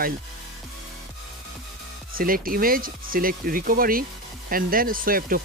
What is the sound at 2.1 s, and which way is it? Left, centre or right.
Speech, right.